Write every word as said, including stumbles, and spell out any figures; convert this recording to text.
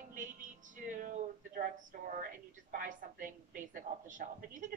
Maybe to the drugstore and you just buy something basic off the shelf and you think